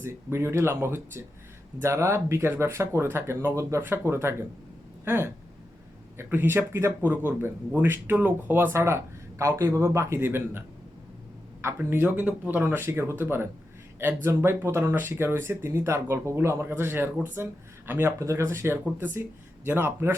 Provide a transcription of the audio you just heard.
ভিডিওটি লম্বা হচ্ছে। যারা বিকাশ ব্যবসা করে থাকেন, নগদ ব্যবসা করে থাকেন, হ্যাঁ, একটু হিসাব কিতাব করে করবেন। ঘনিষ্ঠ লোক হওয়া ছাড়া কাউকে এইভাবে বাকি দেবেন না। আপনি নিজেও কিন্তু প্রতারণার শিকার হতে পারেন। একজন ভাই প্রতারণার শিকার হয়েছে, তিনি তার গল্পগুলো আমার কাছে শেয়ার করছেন, আমি আপনাদের কাছে শেয়ার করতেছি যেন আপনারা।